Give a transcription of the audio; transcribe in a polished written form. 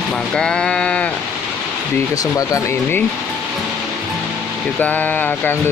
Maka di kesempatan ini kita akan